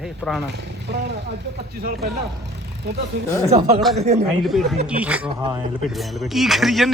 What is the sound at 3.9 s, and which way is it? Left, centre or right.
Speech, centre.